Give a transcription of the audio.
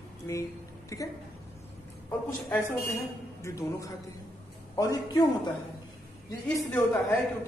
Meet, ठीक है। और कुछ ऐसे होते हैं जो दोनों खाते हैं। और ये क्यों होता है? ये इसलिए होता है क्योंकि